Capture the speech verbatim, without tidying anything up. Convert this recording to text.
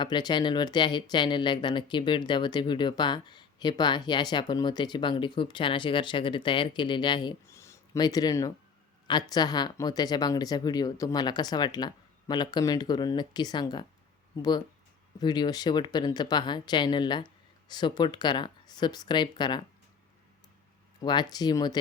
आपल्या चॅनलवरती आहेत. चॅनलला एकदा नक्की भेट द्यावं, ते व्हिडिओ पहा. हे पहा, ही अशी आपण मोत्याची बांगडी खूप छान अशी घरच्या घरी तयार केलेली आहे. मैत्रिणींनो, आजचा हा मोत्याच्या बांगडीचा व्हिडिओ तुम्हाला कसा वाटला मला कमेंट करून नक्की सांगा व व्हिडिओ शेवटपर्यंत पहा. चॅनलला सपोर्ट करा, सबस्क्राईब करा व आजची ही मोत्या.